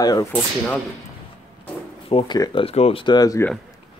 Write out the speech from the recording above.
Io fucking has it. Fuck it, let's go upstairs again.